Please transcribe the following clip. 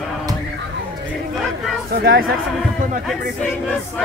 So guys, next thing we can play about get ready for school.